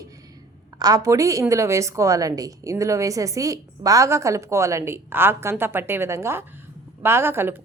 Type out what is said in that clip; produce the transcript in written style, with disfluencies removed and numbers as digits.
ఆ పొడి ఇందులో వేసుకోవాలండి. ఇందులో వేసేసి బాగా కలుపుకోవాలండి. ఆకంతా పట్టే విధంగా బాగా.